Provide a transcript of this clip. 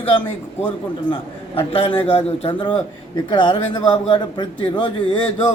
మీకు కోరుకుంటున్నా. అట్లానే కాదు, ఇక్కడ అరవింద బాబు గారు ప్రతిరోజు ఏదో.